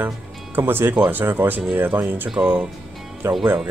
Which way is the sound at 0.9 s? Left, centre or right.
Right.